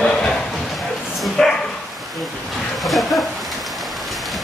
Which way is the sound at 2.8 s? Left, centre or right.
Centre.